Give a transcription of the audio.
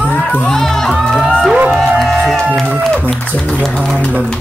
कहीं दुनिया से चुप रहे, मैं चल रहा।